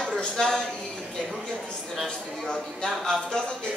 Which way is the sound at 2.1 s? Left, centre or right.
Left.